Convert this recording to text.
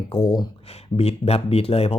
โกง บิดแบบบิดเลยเพราะ